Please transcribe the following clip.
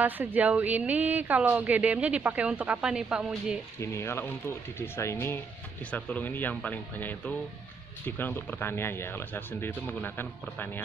Sejauh ini kalau GDM-nya dipakai untuk apa nih Pak Muji? Ini kalau untuk di desa ini, Desa Tulung ini yang paling banyak itu digunakan untuk pertanian ya. Kalau saya sendiri itu menggunakan pertanian.